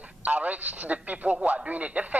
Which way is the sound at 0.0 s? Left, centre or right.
Right.